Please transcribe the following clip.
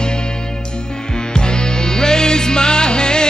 Raise my hand.